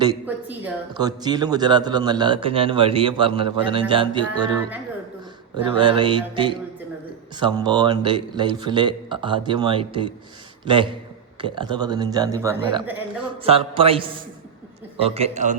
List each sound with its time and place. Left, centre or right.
0.0 s speech: centre
11.3 s a man's voice: centre